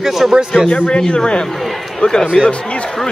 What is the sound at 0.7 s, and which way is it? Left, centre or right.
Speech, left.